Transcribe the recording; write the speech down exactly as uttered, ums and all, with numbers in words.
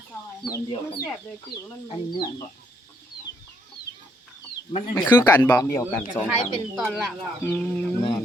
มันเดียวกัน อันนี้เนื้อบ่ มัน มันคือกันบ่ อันเดียวกันสอง ขายเป็นตอนละ อืม แม่น.